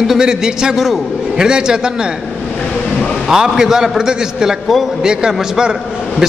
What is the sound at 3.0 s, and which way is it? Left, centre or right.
A man's voice, centre.